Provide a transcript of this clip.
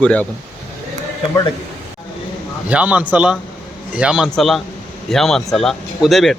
करूया आपण. 100%. ह्या माणसाला, ह्या माणसाला, ह्या माणसाला उद्या भेट.